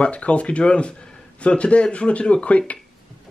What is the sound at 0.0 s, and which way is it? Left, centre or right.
Speech, left.